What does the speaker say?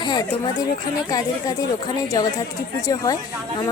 হ্যাঁ, তোমাদের ওখানে কাদের কাদের ওখানে জগদ্ধাত্রী পুজো হয়?